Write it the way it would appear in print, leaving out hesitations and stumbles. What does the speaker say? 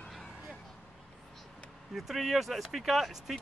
You're 3 years. Speak up. Speak.